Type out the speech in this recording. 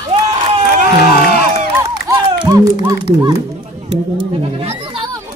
2 and 2, second round.